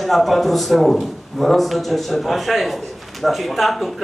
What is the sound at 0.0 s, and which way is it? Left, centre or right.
A man's voice, centre.